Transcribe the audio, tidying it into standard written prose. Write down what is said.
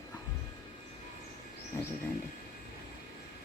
చూడండి.